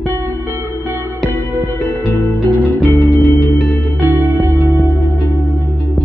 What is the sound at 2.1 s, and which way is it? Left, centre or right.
Music, left.